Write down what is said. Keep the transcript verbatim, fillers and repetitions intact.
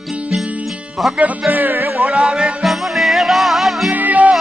ભગત બોલાવે તમને રાજીયો.